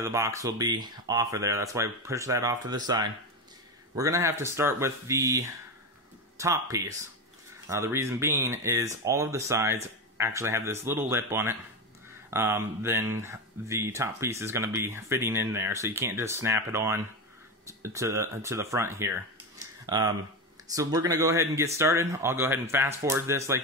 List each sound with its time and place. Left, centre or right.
0.0 s speech: centre